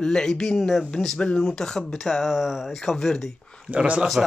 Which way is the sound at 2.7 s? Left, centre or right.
Centre.